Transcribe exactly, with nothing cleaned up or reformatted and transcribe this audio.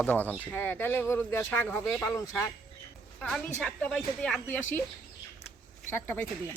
মাছ আনছি। হ্যাঁ, ডালে বড় দেওয়া শাক হবে, পালং শাক। আমি শাকটা বাইছে দিয়ে আর দুই আসি, শাকটা বাইছে দিয়ে।